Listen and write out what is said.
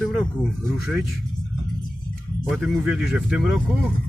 Tym roku ruszyć. Potem mówili, że w tym roku.